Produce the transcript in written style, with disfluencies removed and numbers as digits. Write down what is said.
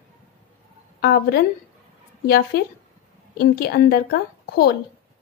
आवरण या फिर इनके अंदर का खोल।